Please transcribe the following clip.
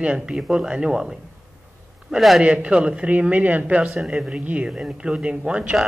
People annually. Malaria kill 3 million person every year, including one child.